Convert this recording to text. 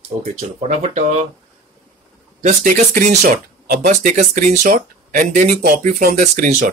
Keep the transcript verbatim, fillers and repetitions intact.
Okay, चलो फटाफट, just take a screenshot. Abbas, take a screenshot and then you copy from the screenshot.